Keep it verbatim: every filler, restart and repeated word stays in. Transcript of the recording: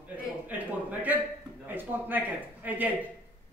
Egy pont, egy pont neked, egy pont neked. Egy-egy.